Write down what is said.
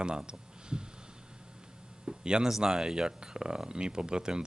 Гранату. Я не знаю, як мій побратим.